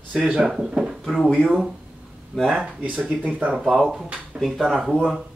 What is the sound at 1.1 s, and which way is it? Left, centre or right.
Speech, centre.